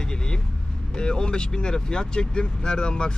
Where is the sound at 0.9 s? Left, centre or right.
Left.